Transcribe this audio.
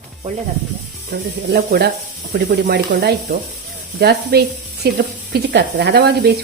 ಒಳ್ಳೆಯದಾಗ್ತದೆ. ನೋಡಿ, ಎಲ್ಲ ಕೂಡ ಪುಡಿ ಪುಡಿ ಮಾಡಿಕೊಂಡಾಯಿತು. ಜಾಸ್ತಿ ಬೇಯಿಸಿದ್ರೆ ಪಿಜಿಕಾಗ್ತದೆ, ಹದವಾಗಿ ಬೇಯಿಸಿ.